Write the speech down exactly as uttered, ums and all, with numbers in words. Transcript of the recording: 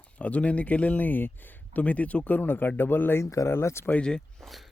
अजून यांनी केलेलं नाही आहे. तुम्ही ती चूक करू नका, डबल लाईन करायलाच पाहिजे.